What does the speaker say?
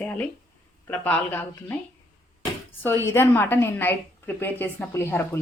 చేయాలి. ఇక్కడ పాలు కాగుతున్నాయి. సో ఇదనమాట నేను నైట్ ప్రిపేర్ చేసిన పులిహోర.